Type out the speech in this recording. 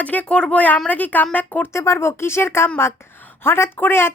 আজকে করবোই। আমরা কি কামব্যাক করতে পারবো? কিসের কামব্যাক? হঠাৎ করে এত।